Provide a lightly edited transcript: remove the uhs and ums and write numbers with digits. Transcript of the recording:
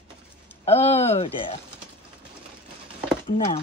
Oh dear. Now,